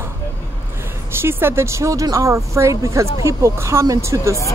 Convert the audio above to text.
She said the children are afraid because people come into the